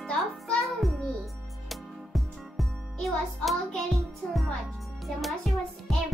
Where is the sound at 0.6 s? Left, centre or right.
Centre.